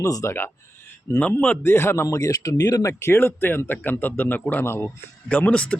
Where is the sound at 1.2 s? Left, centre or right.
Left.